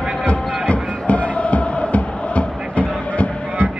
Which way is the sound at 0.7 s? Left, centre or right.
Left.